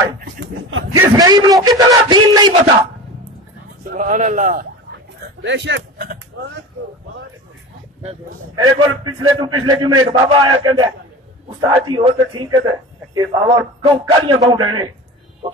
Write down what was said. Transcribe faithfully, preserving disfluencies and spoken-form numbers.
जिस गरीब को इतना दीन नहीं पता। सुभान अल्लाह, बेशक। मेरे को पिछले तो पिछले जुमे एक बाबा आया, कहता उस्ताद जी हो तो ठीक है, ये बाबा क्यों कालियां बहु लेने।